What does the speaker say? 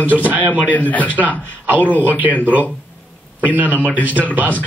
ಒಂಚೂರು ಸಹಾಯ ಮಾಡಿ ಅಂದಿದ ತಕ್ಷಣ ಅವರು ಓಕೆ ಅಂದರು. ಇನ್ನು ನಮ್ಮ ಡಿಜಿಟಲ್ ಭಾಸ್ಕರ್.